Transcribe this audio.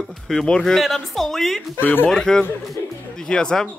Goedemorgen. Mijn naam is Celine. Goedemorgen. Die gsm.